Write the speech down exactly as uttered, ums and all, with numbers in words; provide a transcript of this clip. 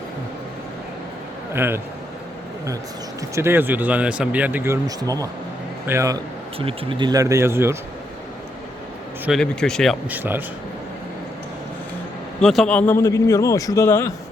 Evet. Evet. Şu Türkçe'de yazıyordu zannedersem, bir yerde görmüştüm ama veya türlü türlü dillerde yazıyor. Şöyle bir köşe yapmışlar. Bunların tam anlamını bilmiyorum ama şurada da.